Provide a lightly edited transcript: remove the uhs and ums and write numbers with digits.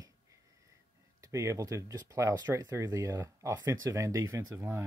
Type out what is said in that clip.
To be able to just plow straight through the offensive and defensive line.